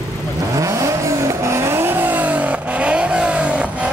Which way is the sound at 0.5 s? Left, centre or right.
Right.